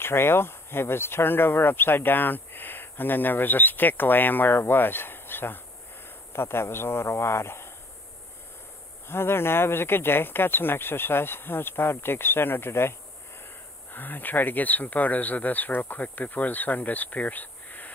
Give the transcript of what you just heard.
Trail. It was turned over upside down, and then there was a stick laying where it was. So, thought that was a little odd. Other than that, it was a good day. Got some exercise. That was about the extent of today. I try to get some photos of this real quick before the sun disappears.